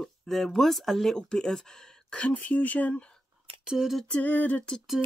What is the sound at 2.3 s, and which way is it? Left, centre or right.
Speech, left.